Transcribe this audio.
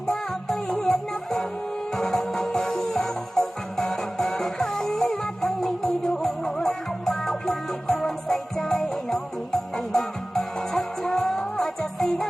น่าเกลียดนะพี่ หันมาทางนี้ด้วย พี่ควรใส่ใจน้องนี้ ชักช้าจะเสีย